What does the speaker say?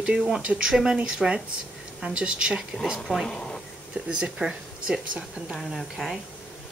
You do want to trim any threads and just check at this point that the zipper zips up and down okay.